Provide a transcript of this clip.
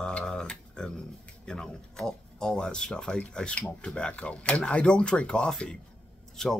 And, you know, all that stuff. I smoke tobacco. And I don't drink coffee. So.